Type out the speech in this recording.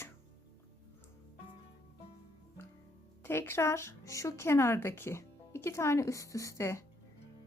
Tekrar şu kenardaki iki tane üst üste.